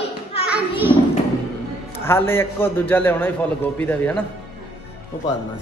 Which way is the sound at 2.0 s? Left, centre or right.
Centre.